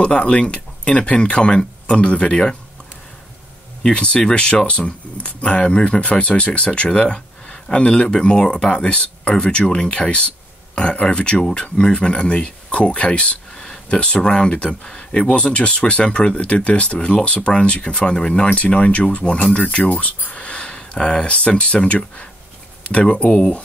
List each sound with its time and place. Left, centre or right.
0.0 s speech: left
3.8 s speech: left